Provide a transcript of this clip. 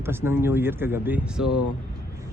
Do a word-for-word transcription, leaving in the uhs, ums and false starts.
Pas ng New Year kagabi. So,